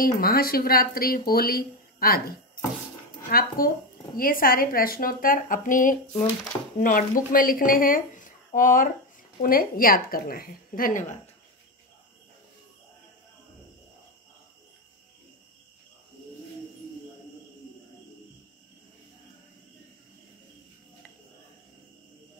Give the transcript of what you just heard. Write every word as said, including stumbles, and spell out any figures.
महाशिवरात्रि, होली आदि। आपको ये सारे प्रश्नोत्तर अपनी नोटबुक में लिखने हैं और उन्हें याद करना है। धन्यवाद।